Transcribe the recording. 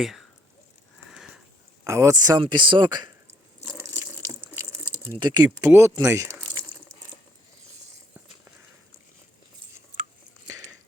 А от сам пісок, він такий плотний.